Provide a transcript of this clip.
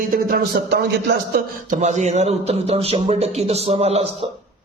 इथं मित्रांनो 57 घेतलं असतं तर माझं येणारं उत्तर मित्रांनो 100% इथं सम आलं असतं.